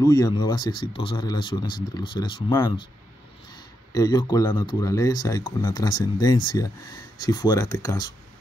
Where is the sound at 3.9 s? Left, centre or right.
Centre.